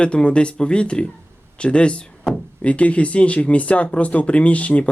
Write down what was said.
Тому десь в повітрі чи десь в якихось інших місцях, просто в приміщенні.